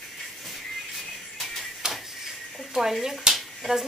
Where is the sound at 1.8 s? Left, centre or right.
Right.